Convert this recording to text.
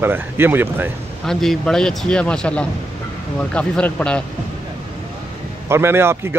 है, ये मुझे बताएं। हाँ जी, बड़ा ही अच्छी है माशाल्लाह, और काफ़ी फ़र्क पड़ा है। और मैंने आपकी।